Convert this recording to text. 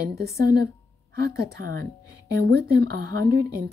The son of Hakkatan, and with them 110.